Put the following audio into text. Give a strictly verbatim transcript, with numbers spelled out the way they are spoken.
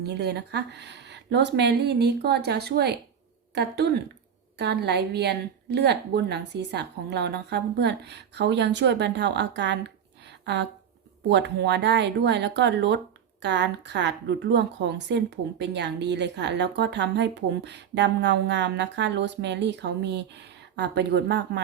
นี้เลยนะคะ โรสแมรี่นี้ก็จะช่วยกระตุ้นการไหลเวียนเลือดบนหนังศีรษะของเรานะคะเพื่อนๆเขายังช่วยบรรเทาอาการ ปวดหัวได้ด้วย แล้วก็ลดการขาดหลุดร่วงของเส้นผมเป็นอย่างดีเลยค่ะ แล้วก็ทำให้ผมดำเงางามนะคะโรสแมรี่เขามี ประโยชน์มากมาย